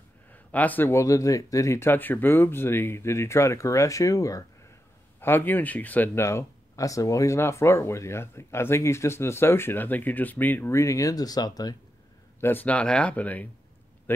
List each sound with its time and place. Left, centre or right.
0.3 s a sound: centre
0.8 s speech: left
5.2 s speech: left
6.1 s speech: left
10.7 s speech: left
12.4 s speech: left
12.6 s speech: centre